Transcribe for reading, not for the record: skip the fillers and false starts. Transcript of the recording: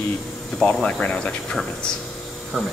The bottleneck right now is actually permits.